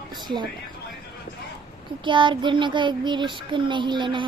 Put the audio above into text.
Slab, क्योंकि यार गिरने का एक भी रिस्क नहीं लेना है।